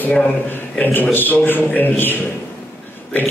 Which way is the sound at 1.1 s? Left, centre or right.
Left.